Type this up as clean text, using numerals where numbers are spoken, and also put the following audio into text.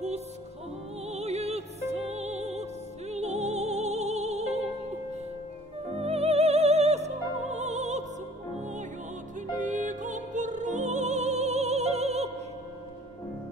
Спускается селом, месяц маятником прочь.